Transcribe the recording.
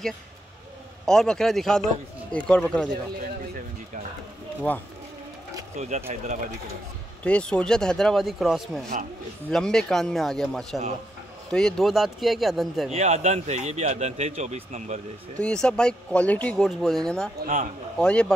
ठीक है, और बकरा दिखा दो, एक और बकरा दिखाओ। 27 जी का है। वाह, सोजत हैदराबादी क्रॉस। तो ये सोजत हैदराबादी क्रॉस में है। हाँ। लंबे कान में आ गया माशाल्लाह। तो ये दो दांत की है कि अदंत है? ये अदंत है, ये भी अदंत है, 24 नंबर जैसे। तो ये सब भाई क्वालिटी गोट्स बोलेंगे ना? हाँ। और ये।